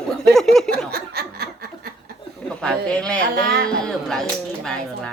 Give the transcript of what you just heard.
เนาะ สุขภาพแข็งแรงเด้อ หลานปีใหม่หล